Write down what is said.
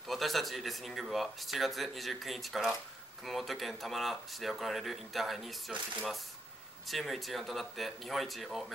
私たちレスリング部は7月29日から熊本県玉名市で行われるインターハイに出場してきます。チーム一丸となって日本一を目